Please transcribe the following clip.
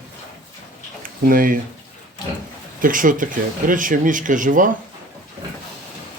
В неї. Так що таке? Коротше, мішка жива.